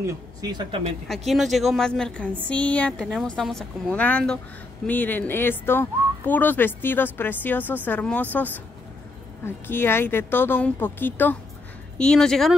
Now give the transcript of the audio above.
Sí, exactamente. Aquí nos llegó más mercancía, estamos acomodando. Miren esto, puros vestidos preciosos, hermosos. Aquí hay de todo un poquito. Y nos llegaron